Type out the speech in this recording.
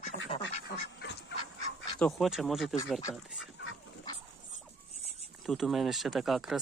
Хто хоче, можете звертатися. Тут у мене ще така краса.